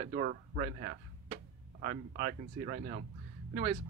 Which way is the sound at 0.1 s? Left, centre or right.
Right.